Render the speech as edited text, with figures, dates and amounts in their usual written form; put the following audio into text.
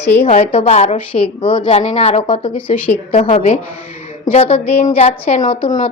হয়তো বা আরও শিখবো, জানি না আরও কত কিছু শিখতে হবে। যত দিন যাচ্ছে নতুন।